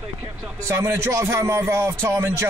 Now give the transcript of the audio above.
So I'm going to drive home over half time and just.